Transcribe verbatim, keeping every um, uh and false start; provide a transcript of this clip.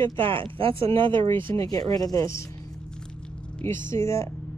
Look at that. That's another reason to get rid of this. You see that?